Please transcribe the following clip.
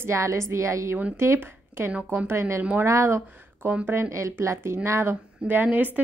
Ya les di ahí un tip, que no compren el morado, compren el platinado. Vean, este.